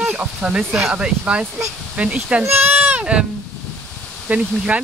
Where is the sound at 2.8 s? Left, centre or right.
Centre.